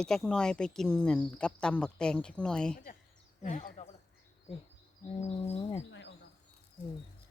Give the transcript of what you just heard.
จักหน่อยไปกินนั่นกับตำบักแตงจักหน่อย ออกดอกแล้ว อืม ออกดอก เออ